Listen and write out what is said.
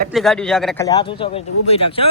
કેટલી ગાડીઓ છે આગળ? ખાલી હાથ ઊંચો કરી ઊભી રાખશે.